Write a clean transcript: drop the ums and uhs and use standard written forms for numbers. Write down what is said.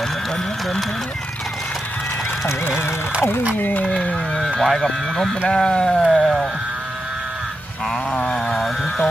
เดินเดินเดิน โอ้ ควายกับหมูล้มไปแล้ว สิงโต